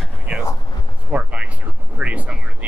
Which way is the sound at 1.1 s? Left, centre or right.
Centre.